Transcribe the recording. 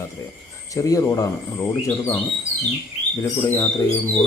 യാത്ര ചെയ്യാം. ചെറിയ റോഡാണ്, റോഡ് ചെറുതാണ്. ഇതിലെ കൂടെ യാത്ര ചെയ്യുമ്പോൾ.